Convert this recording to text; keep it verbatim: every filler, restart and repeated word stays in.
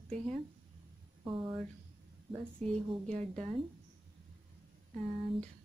हैं और बस ये हो गया डन। एंड।